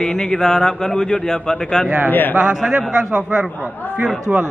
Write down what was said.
Ini kita harapkan wujud ya Pak Dekan. Ya, bahasanya bukan software, Prof. Virtual.